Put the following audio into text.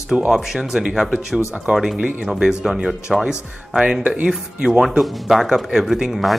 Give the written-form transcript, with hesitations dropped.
Two options, and you have to choose accordingly, based on your choice. And if you want to back up everything